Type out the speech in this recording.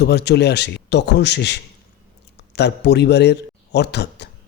চলে আসে, তখন সে তার পরিবারের অর্থাৎ